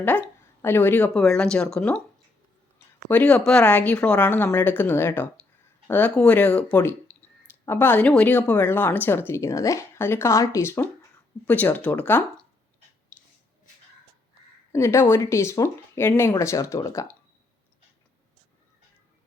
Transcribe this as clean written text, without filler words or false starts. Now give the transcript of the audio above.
അതിൽ 1 കപ്പ് വെള്ളം ചേർക്കുന്നു. 1 കപ്പ് റാഗി ഫ്ലോറാണ് നമ്മളെടുക്കുന്നത് കേട്ടോ, അത് കൂര പൊടി. അപ്പോൾ അതിന് 1 കപ്പ് വെള്ളമാണ് ചേർത്തിരിക്കുന്നത്. അതിൽ 1/4 ടീസ്പൂൺ ഉപ്പ് ചേർത്ത് കൊടുക്കാം. എന്നിട്ട് 1 ടീസ്പൂൺ എണ്ണയും കൂടെ ചേർത്ത് കൊടുക്കാം.